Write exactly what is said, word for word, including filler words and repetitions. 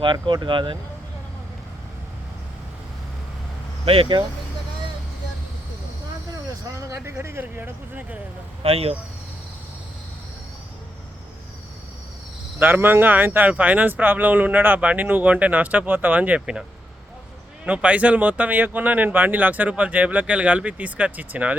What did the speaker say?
Work out కాదని. భయ్యా క్యా? गाड़ी खड़ी करके कुछ नहीं करेगा। అయ్యో, ధర్మంగా ఆయన ఫైనాన్స్ ప్రాబ్లంలో ఉన్నాడు, ఆ బండి నువ్వు కొంటే నష్టపోతావు అని చెప్పిన. నువ్వు పైసలు మొత్తం ఇవ్వకున్నా నేను బండి లక్ష రూపాయలు జేబులోకి వెళ్ళి కలిపి తీసుకొచ్చి ఇచ్చిన. అది.